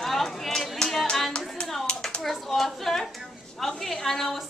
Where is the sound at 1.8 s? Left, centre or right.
Centre.